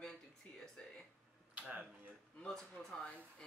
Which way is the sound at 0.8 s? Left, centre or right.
Centre.